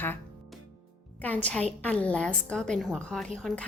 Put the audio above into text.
การใช้ unless ก็เป็นหัวข้อที่ค่อนข้าง